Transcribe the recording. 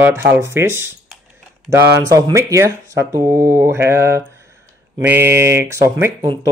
Halfish dan soft mic ya, satu mic soft mic untuk.